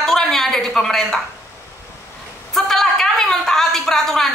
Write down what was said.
Peraturan yang ada di pemerintah. Setelah kami mentaati peraturan.